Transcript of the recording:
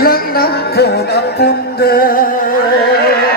Lang nampun apun dé.